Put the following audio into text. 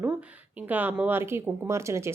ఇంకా అమ్మవారికి కుంకుమార్చన.